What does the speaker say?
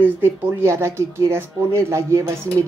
De poleada que quieras poner, la llevas.